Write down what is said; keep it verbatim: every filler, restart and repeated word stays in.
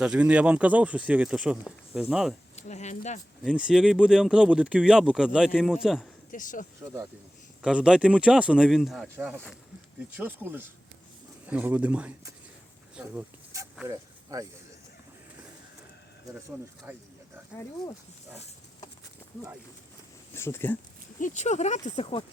Та ж він, я вам казав, що сірий, то що, ви знали? Легенда. Він сірий буде, я вам казав, буде такий в яблука, дайте йому це. Ти що? Що дати йому? Кажу, дайте йому часу, на він А, часу. Ти що скулиш? Ну, груди має. Широкі. Вперед. Ай-яй-яй. Зараз сонечко. Ай-яй-яй. Арюша. Що таке? Нічого, гратися хоче.